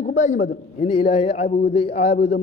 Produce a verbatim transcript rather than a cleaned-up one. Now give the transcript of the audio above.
Ku baahan yimaado in Ilaahay caabudo caabudo.